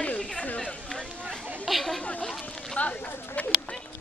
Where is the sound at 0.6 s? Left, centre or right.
Left.